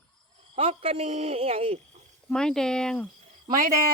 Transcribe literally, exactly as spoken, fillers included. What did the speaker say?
ฮอกกะนีอหย่างอีก ไม้แดง ไม้แด